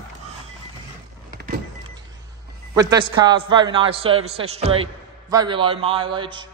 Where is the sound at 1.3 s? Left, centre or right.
Right.